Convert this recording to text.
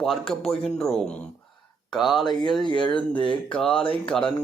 பார்க்க போகின்றோம். காலையில் எழுந்து காலை கடன்.